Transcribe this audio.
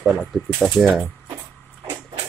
Aktivitasnya.